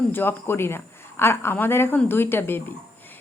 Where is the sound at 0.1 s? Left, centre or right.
Left.